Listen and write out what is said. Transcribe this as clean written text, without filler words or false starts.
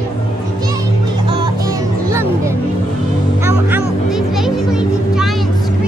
Today we are in London, and there's basically these giant screens.